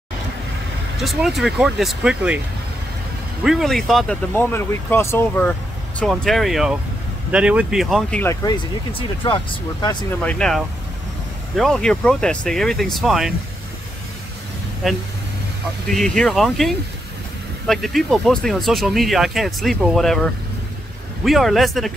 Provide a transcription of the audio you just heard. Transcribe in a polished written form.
Just wanted to record this quickly. We really thought that the moment we cross over to Ontario, that it would be honking like crazy. You can see the trucks, we're passing them right now. They're all here protesting, everything's fine. And do you hear honking? Like the people posting on social media, I can't sleep or whatever. We are less than a